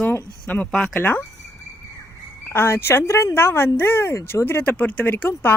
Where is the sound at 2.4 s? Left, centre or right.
Left.